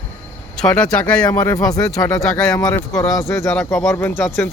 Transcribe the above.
ছয়টা চাকাই এমআরএফ আছে, ছয়টা চাকাই এমআরএফ করা আছে। যারা কভার ভ্যান চাচ্ছেন।